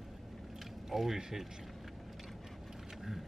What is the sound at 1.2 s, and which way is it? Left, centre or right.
Speech, centre.